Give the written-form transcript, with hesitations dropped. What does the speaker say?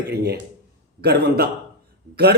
நினைக்கிறீங்க? கர்வம் தான்.